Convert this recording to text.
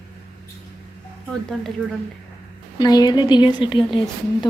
వద్దంట చూడండి. నా ఏలే తినేసేట్టుగా లేదు, ఇంత.